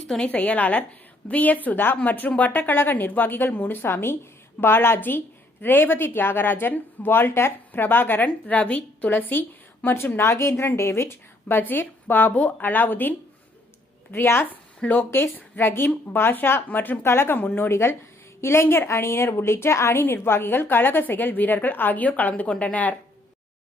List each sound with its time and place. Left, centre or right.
0.2 s a woman's voice: left
8.2 s a woman's voice: left
9.0 s a woman's voice: left
10.2 s a woman's voice: left
14.1 s a woman's voice: left
14.8 s a woman's voice: left
16.6 s a woman's voice: left
17.1 s a woman's voice: left
20.0 s a woman's voice: left